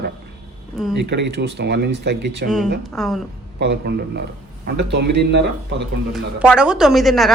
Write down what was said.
ఇక్కడికి చూస్తాం, 1 ఇంచ్ తగ్గించాం కదా. అవును. 11.5 అంటే 9.5 11.5. పొడవు 9.5.